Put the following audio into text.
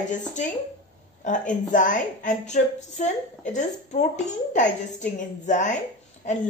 Digesting enzyme, and trypsin, it is protein digesting enzyme, and